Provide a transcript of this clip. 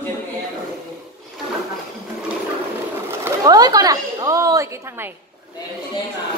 Ôi con à. Ôi cái thằng này.